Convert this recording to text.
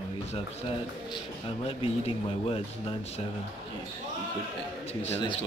He's upset. I might be eating my words. 9-7. You could be. 2 At least.